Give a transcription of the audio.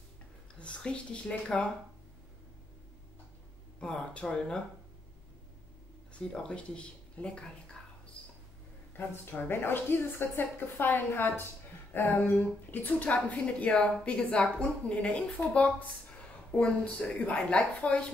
Das ist richtig lecker. Oh, toll, ne? Das sieht auch richtig lecker, lecker aus. Ganz toll. Wenn euch dieses Rezept gefallen hat, die Zutaten findet ihr, wie gesagt, unten in der Infobox. Und über ein Like freue ich